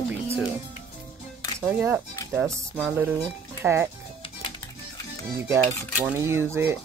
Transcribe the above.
Be too. So yep, that's my little hack. You guys want to use it.